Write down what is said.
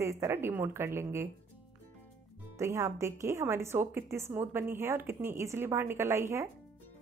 इस तरह डिमोल्ड कर लेंगे। तो यहाँ आप देखिए हमारी सोप कितनी स्मूथ बनी है और कितनी इजीली बाहर निकल आई है।